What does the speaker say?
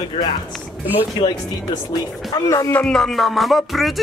Grass. And look, he likes to eat this leaf. Nom nom nom nom nom, I'm a pretty